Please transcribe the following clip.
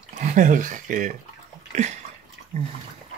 خیر.